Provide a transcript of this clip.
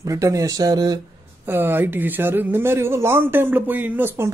Britannia share, ITC share, இந்த மாதிரி வந்து லாங் டைமில் போய் இன்வெஸ்ட் பண்ணுற.